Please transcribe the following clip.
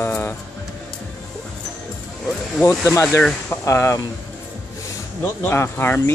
Won't the mother Not harm me?